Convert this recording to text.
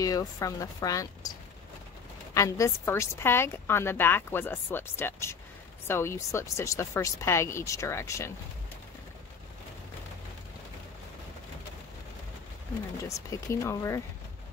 From the front. And this first peg on the back was a slip stitch. So you slip stitch the first peg each direction. And I'm just picking over.